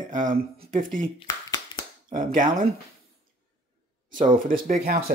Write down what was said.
50 gallon. So for this big house,